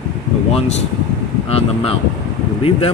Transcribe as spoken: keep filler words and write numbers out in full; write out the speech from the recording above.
The ones on the mount. You leave them.